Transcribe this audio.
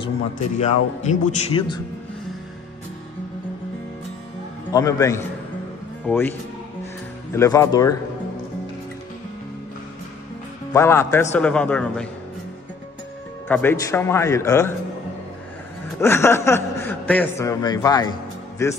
Um material embutido. Ó, meu bem. Oi. Elevador. Vai lá, testa o elevador, meu bem. Acabei de chamar ele. Hã? Testa, meu bem, vai. Vê se